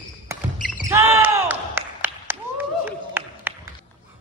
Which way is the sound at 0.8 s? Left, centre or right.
Centre.